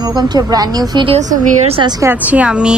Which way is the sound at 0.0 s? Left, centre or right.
Right.